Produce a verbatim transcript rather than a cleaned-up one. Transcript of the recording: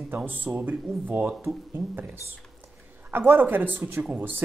Então, sobre o voto impresso. Agora eu quero discutir com você.